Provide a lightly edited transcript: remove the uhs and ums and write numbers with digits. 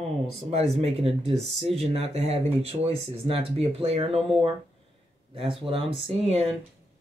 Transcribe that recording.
Somebody's making a decision not to have any choices, not to be a player no more. That's what I'm seeing.